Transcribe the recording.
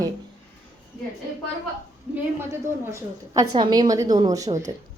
परवा मे मध्ये 2 वर्ष होते. अच्छा, मे मध्ये 2 वर्ष होते.